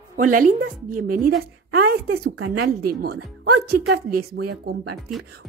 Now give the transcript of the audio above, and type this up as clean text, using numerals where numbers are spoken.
Hola lindas, bienvenidas a este su canal de moda. Hoy, chicas, les voy a compartir